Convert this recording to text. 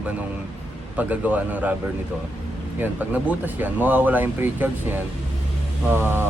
Nung paggagawa ng rubber nito. Yan, pag nabutas yan, mawawala yung pre-charge niyan.